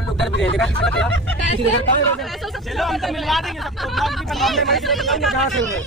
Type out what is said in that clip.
लोग डर भी रहे थे। चलो हम तो मिलवा देंगे सबको, कहाँ से हुए।